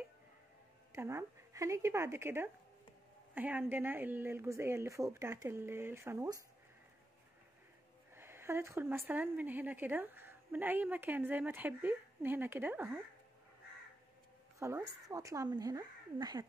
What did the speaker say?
تمام. هنيجي بعد كده اهي عندنا الجزئية اللي فوق بتاعت الفانوس. هندخل مثلا من هنا كده، من اي مكان زي ما تحبي، من هنا كده اهو خلاص، واطلع من هنا الناحية.